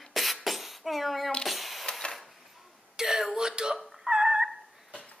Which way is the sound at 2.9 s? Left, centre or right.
Centre.